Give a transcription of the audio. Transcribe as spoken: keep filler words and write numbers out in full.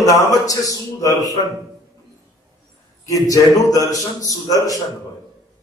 નામ જ છે સુદર્શન, કે જેનું દર્શન સુદર્શન હોય.